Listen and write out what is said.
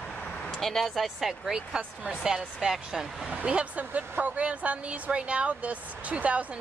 And as I said, great customer satisfaction. We have some good programs on these right now. This 2000.